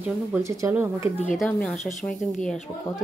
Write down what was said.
জন্য বলছে চলো আমাকে দিয়ে দাও, আমি আসার সময় একদম দিয়ে আসবো। কত।